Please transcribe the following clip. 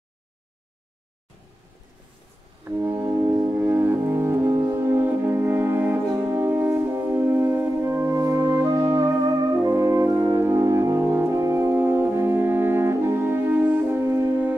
(no speech)